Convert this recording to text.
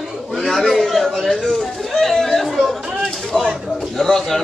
Una vida para el luz. De Rosa.